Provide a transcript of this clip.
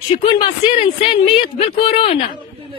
شيكون مصير إنسان ميت بالكورونا؟